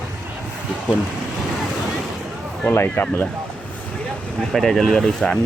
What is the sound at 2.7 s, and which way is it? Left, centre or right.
Speech, left.